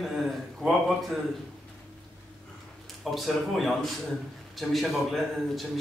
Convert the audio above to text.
Kłopot obserwując, czy my się w ogóle, czy my